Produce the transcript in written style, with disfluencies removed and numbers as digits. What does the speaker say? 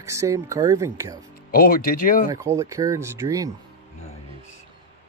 Same carving, Kev. Oh, did you? And I called it Karen's Dream. Nice.